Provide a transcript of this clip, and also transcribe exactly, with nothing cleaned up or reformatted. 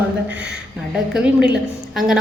வந்தேன். நடக்கவே முடியல அங்கே.